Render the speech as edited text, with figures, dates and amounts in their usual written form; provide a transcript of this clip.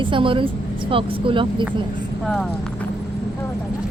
समोरून fox school of business. हा.